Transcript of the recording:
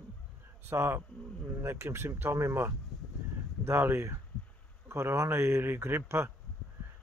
Sa nekim simptomima, da li korona ili gripa.